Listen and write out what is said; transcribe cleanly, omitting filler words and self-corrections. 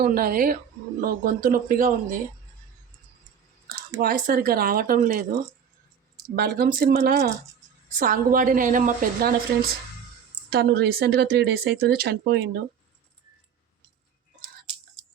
ఉన్నది, గొంతు నొప్పిగా ఉంది, వాయిస్ సరిగ్గా రావటం లేదు. బలగం సినిమాలో సాంగ్ పాడిన ఆయన మా పెద్దనాన్న ఫ్రెండ్స్. తను రీసెంట్గా 3 డేస్ అవుతుంది చనిపోయిండు.